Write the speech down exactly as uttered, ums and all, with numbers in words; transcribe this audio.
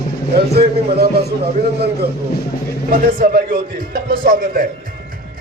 यांचंही मी मनापासून अभिनंदन करतो. मध्ये सहभागी होतील. आपलं स्वागत आहे.